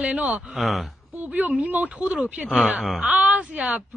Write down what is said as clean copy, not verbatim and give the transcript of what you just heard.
လေနော် ပိုပြီးတော့မီးမောင်းထိုးသလိုဖြစ်နေတာအားဆရာ။